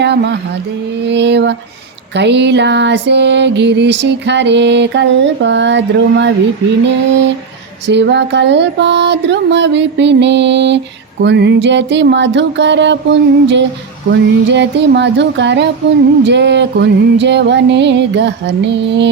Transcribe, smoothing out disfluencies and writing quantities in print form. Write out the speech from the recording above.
Mahadeva. కైలాసే గిరిశిఖరే కల్పద్రుమవిపినే శివకల్పద్రుమవిపినే కుంజతి మధుకరపుంజే కుంజతి మధుకరపుంజే కుంజవనే గహనే.